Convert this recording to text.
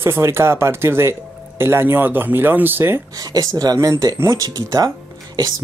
Fue fabricada a partir de el año 2011. Es realmente muy chiquita, es